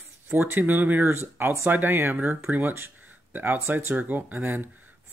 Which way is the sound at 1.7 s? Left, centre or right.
Right.